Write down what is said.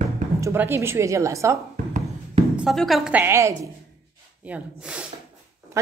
الثوب راه كيبي شوية ديال العصا صافي، وكنقطع عادي. يلا.